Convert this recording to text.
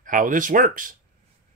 how this works.